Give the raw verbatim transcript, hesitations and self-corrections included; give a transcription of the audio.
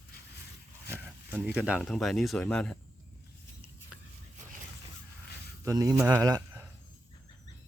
ตอนนี้กระด่างทั้งใบนี่สวยมากฮะ ต้นนี้มาละ